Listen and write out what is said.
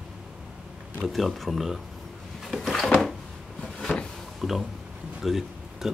Take out from the, put down the third.